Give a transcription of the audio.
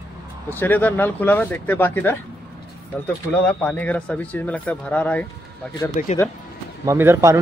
तो चलिए इधर नल खुला हुआ है, देखते हैं बाकी इधर नल तो खुला हुआ है, पानी वगैरह सभी चीज़ में लगता है भरा रहा है। बाकी इधर देखिए इधर मम्मी इधर पानी।